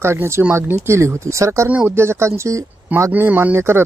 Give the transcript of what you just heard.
काढण्याची मागणी केली होती. सरकारने उद्योजकांची मागणी मान्य करत.